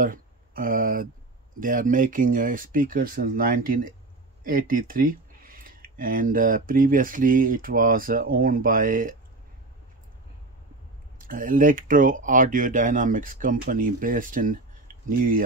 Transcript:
They are making a speaker since 1983, and previously it was owned by Electro Audiodynamics company based in New